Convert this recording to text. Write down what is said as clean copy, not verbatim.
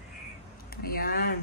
Ayan.